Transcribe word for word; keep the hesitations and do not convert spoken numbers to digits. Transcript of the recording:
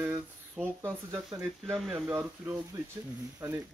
Soğuktan sıcaktan etkilenmeyen bir arı türü olduğu için Hı hı. hani.